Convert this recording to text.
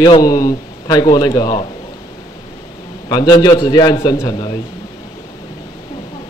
用太过那个哈，反正就直接按生成而已。